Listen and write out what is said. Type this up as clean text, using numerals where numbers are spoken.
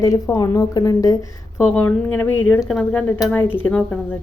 Phone നോക്കുന്നുണ്ട്. Phone ഇങ്ങനെ video എടുക്കണത് കണ്ടിട്ടാണ് അതിലേക്ക് നോക്കണത്.